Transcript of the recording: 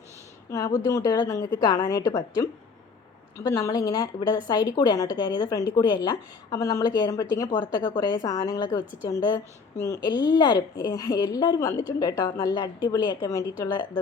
ബുദ്ധിമുട്ടുകൾ നിങ്ങൾക്ക് കാണാനായിട്ട് പറ്റും. അപ്പം നമ്മളിങ്ങനെ ഇവിടെ സൈഡിൽ കൂടെയാണ് കേട്ടോ കയറിയത്, ഫ്രണ്ടിൽ കൂടെയല്ല. അപ്പം നമ്മൾ കയറുമ്പോഴത്തേക്കും പുറത്തൊക്കെ കുറേ സാധനങ്ങളൊക്കെ വെച്ചിട്ടുണ്ട്. എല്ലാവരും വന്നിട്ടുണ്ട് കേട്ടോ. നല്ല അടിപൊളിയാക്കാൻ വേണ്ടിയിട്ടുള്ള ഇത്.